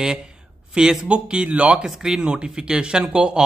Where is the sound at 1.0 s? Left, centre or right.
Right.